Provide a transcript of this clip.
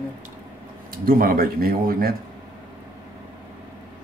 Doe maar een beetje meer, hoor ik net.